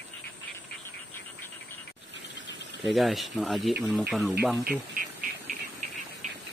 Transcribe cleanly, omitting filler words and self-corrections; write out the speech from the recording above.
Oke guys, Mang Aji menemukan lubang tuh.